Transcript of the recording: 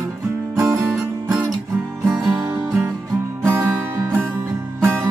(no speech)